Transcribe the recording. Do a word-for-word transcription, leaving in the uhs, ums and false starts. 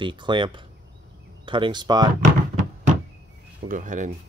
The clamp cutting spot. We'll go ahead and